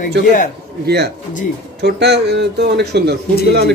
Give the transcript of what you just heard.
Gear. Gear. জি। ঠোঁটটা তো অনেক সুন্দর, ফুলগুলো অনেক।